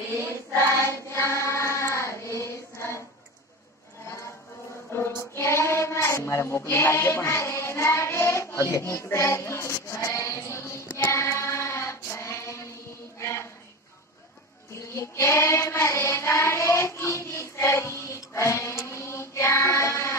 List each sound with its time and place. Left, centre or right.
0.8 s child singing: left
4.9 s child singing: left
13.2 s a sound: left
14.8 s child singing: left